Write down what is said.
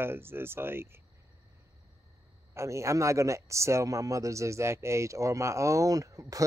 It's like, I mean, I'm not going to sell my mother's exact age or my own, but